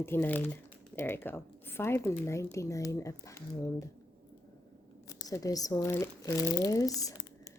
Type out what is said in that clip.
99. There you go. $5.99 a pound. So this one is